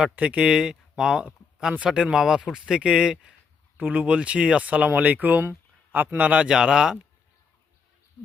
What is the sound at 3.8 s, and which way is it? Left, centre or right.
Speech, right.